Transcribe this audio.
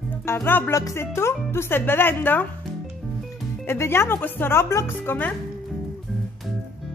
A Roblox e tu? Tu stai bevendo? E vediamo questo Roblox com'è?